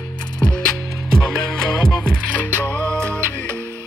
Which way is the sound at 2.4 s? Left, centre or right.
Left.